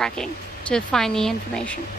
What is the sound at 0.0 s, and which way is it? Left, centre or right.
Speech, centre.